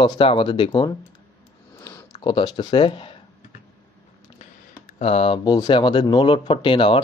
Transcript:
কস্টটা আমাদের দেখুন কত আসতেছে। বলছে আমাদের no load for 10 hour.